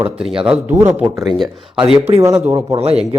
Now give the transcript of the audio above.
படுத்துறீங்க, அதாவது தூர போட்டுறீங்க. அது எப்படி வேணால் தூரம் போடலாம், எங்கே.